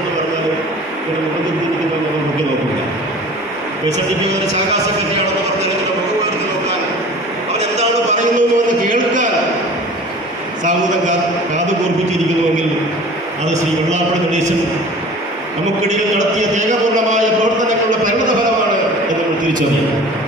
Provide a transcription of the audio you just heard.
പറഞ്ഞാൽ ഇങ്ങനെ മുഖം തിരിഞ്ഞിരിക്കുന്നവർ നമ്മൾ നോക്കി നോക്കില്ല. SNDP ശാഖാ സെക്രട്ടറിയാണെന്ന് പറഞ്ഞാൽ ഇങ്ങനെ മുഖം ഉയർത്തി നോക്കാൻ, അവനെന്താണ് പറയുന്നതെന്ന് കേൾക്കാൻ സാഹൂതം കാതു കൂർപ്പിച്ചിരിക്കുന്നുവെങ്കിൽ അത് ശ്രീ വെള്ളാപ്പള്ളി നടേശൻ നമുക്കിടയിൽ നടത്തിയ ത്യാഗപൂർണമായ പ്രവർത്തനങ്ങളുടെ പരിണതഫലമാണ് എന്ന് നമ്മൾ തിരിച്ചറിയണം.